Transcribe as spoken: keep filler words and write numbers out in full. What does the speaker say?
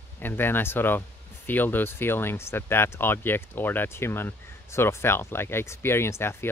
And then I sort of feel those feelings that that object or that human sort of felt. Like I experienced that feeling.